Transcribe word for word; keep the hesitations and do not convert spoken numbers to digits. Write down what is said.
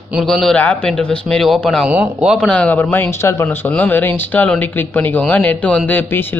உங்களுக்கு வந்து ஒரு ஆப் இன்டர்ஃபேஸ் மாரி ஓப்பன் ஆகும். ஓப்பன் ஆனதுக்கப்புறமா இன்ஸ்டால் பண்ண சொல்லணும். வெறும் இன்ஸ்டால் ஒண்டி கிளிக் பண்ணிக்கோங்க. நெட்டு வந்து பிசியில்.